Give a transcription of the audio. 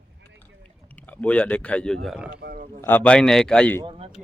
બોયા દેખાય જો. ચાલો, આ ભાઈને એક આવી.